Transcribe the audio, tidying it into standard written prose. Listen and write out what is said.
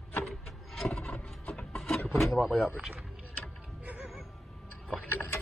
Should we put it in the right way up, Richard? Fuck it.